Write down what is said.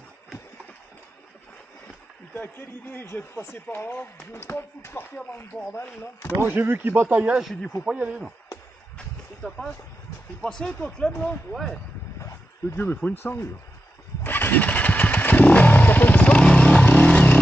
Putain, quelle idée, j'ai de passer par là. Je veux pas me foutre par terre dans le bordel là. Mais moi j'ai vu qu'il bataillait, j'ai dit faut pas y aller là. T'as pas? T'es passé toi, Clem là? Ouais. Le Dieu, mais faut une sangle. T'as pas une sangle?